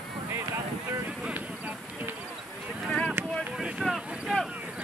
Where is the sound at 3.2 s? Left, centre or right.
Right.